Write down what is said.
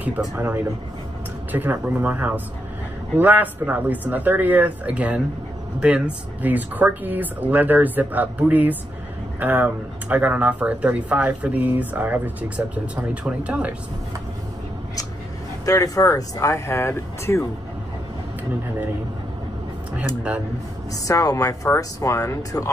Keep them. I don't need them. Taking up room in my house. Last but not least, on the 30th, again, bins. These Korkis leather zip-up booties. I got an offer at $35 for these. I obviously accepted. It's only $20. 31st, I had 2. I didn't have any. I had none. So my first one to